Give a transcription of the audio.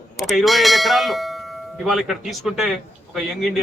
ఒక 25 ఎకరాల్లో ఇవాళ ఇక్కడ తీసుకుంటే ఒక యంగ్ ఇండియా.